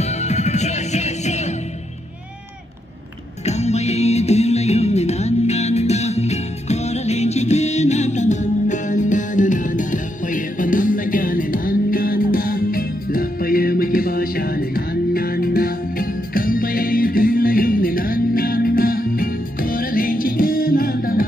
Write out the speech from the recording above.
རྐང་པ་གཡས་གཡོན་མདུན་ལ་གཡུག་ནས་ན་ན་ན། སྐོར་ར་ལན་གཅིག་སྐྱོན་ན་ད་ན་ན་ན། ལག་པ་གཡས་པ་གནམ་ལ་བཀྱག་ནས་ན་ན་ན། ལག་པ་གཡོན་མ་སྐེད་པར་བཞག་ནས་ན་ན་ན། རྐང་པ་གཡས་གཡོན་མདུན་ལ་གཡུག་ནས་ན་ན་ན། སྐོར་ར་ལན་གཅིག་སྐྱོན་ན་ད་ན།